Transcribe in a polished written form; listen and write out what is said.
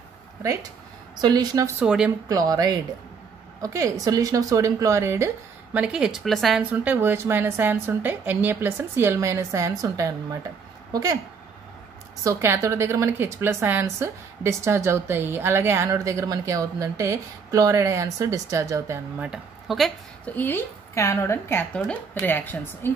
Right? Solution of sodium chloride. Okay, solution of sodium chloride మనకి H plus ions ఉంటాయి, OH minus ions ఉంటాయి, Na plus and Cl minus ions ఉంటాయి అన్నమాట. Okay, so cathode దగ్గర మనకి H plus ions discharge అవుతాయి. అలాగే anode దగ్గర మనకి ఏమవుతుందంటే chloride ions discharge అవుతాయి అన్నమాట. ఓకే, సో ఇది canode and cathode reactions.